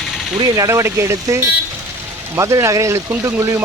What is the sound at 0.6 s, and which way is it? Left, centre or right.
Speech, right.